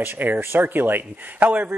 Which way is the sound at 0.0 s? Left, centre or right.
Right.